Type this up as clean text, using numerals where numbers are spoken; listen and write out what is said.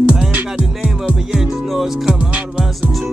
I ain't got the name of it yet, just know it's coming. Art of Hustle 2.